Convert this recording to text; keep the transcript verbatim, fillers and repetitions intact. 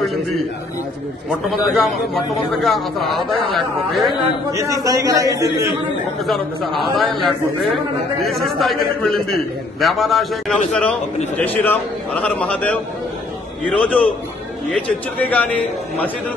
వెళ్ళింది? మొట్టమొదటిగా మొట్టమొదటిగా అసలు ఆదాయం లేకపోతే, ఒక్కసారి ఒక్కసారి ఆదాయం లేకపోతే ఏసీ స్థాయికి ఎందుకు వెళ్ళింది? దేవాదాయ నమస్కారం, జై శ్రీరామ్, హరహర మహాదేవ్. ఈ రోజు ఏ చర్చిలకి కానీ మసీదులు.